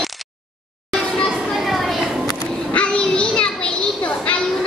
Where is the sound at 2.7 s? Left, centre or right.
Left.